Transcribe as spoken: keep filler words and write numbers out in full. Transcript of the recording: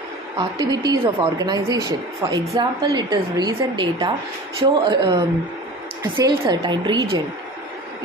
Activities of organization. For example, it is recent data show uh, um, sales certain region.